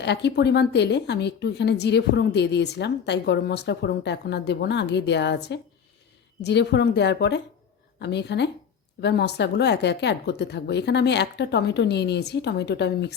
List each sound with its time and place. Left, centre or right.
0.0 s a woman's voice: left